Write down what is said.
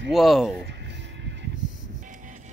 Whoa.